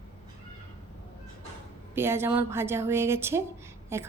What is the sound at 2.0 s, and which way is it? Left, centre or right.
A woman's voice, centre.